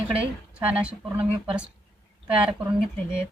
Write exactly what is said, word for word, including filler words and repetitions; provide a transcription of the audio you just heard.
इकडे छान असे पूर्ण वेफर्स तयार करून घेतलेले आहेत.